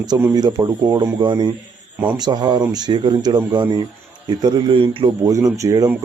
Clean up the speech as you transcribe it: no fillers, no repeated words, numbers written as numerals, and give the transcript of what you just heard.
మంచము మీద పడుకోవడం గాని, మాంసాహారం సేకరించడం గాని, ఇతరుల ఇంట్లో భోజనం చేయడం.